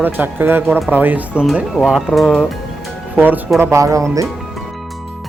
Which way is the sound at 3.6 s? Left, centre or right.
Right.